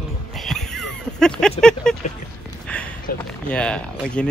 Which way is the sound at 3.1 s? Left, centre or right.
Left.